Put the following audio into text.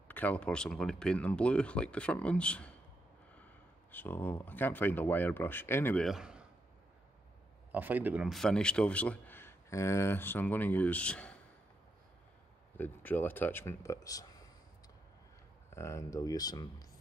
Calipers, I'm going to paint them blue like the front ones. So I can't find a wire brush anywhere. I'll find it when I'm finished, obviously. So I'm going to use the drill attachment bits, and I'll use some